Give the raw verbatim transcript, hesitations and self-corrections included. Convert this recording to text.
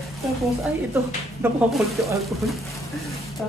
Tapos, ay ito, nakuha ko ulit yung alcohol.